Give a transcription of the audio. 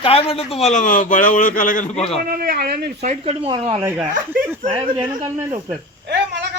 काय म्हटलं तुम्हाला बळ्या ओळख आला का नाही बघा. म्हणाले आळ्याने साईड कट मारून आलाय का? साहेब, देण्यात आलं नाही लवकर.